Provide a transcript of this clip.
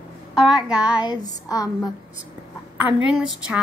Alright guys, I'm doing this challenge.